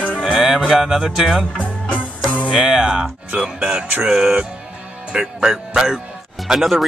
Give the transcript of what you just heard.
And we got another tune. Yeah. Something about a truck. Burp, burp, burp. Another